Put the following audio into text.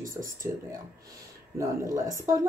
Jesus to them nonetheless. But